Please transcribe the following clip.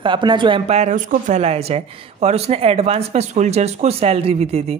अपना जो एम्पायर है उसको फैलाया जाए। और उसने एडवांस में सोल्जर्स को सैलरी भी दे दी।